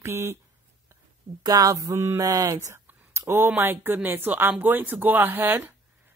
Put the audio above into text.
Government. Oh my goodness. So I'm going to go ahead.